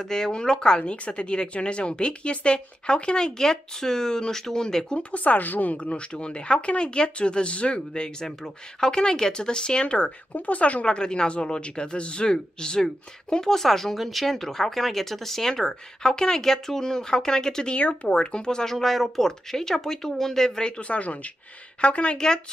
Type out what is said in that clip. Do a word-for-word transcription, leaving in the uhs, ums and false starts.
De un localnic să te direcționeze un pic este "How can I get to nu știu unde?" Cum pot să ajung nu știu unde? How can I get to the zoo, de exemplu? How can I get to the center? Cum pot să ajung la grădina zoologică? The zoo, zoo. Cum pot să ajung în centru? How can I get to the center? How can I get to, how can I get to the airport? Cum pot să ajung la aeroport? Și aici pui tu unde vrei tu să ajungi. How can I get